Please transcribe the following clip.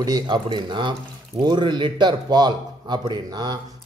அப்படின்னா 1 லிட்டர் பால் அப்படின்னா.